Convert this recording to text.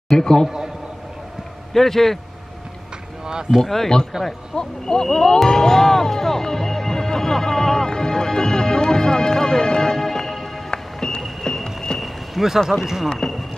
Take off. レルシ。も、はい、お疲れ。おお、来た。ノーリさん来たべ。ムササビさん。